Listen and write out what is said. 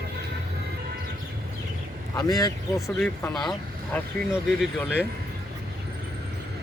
আমি এক কচুরি ফানা ভাসি নদীর জলে।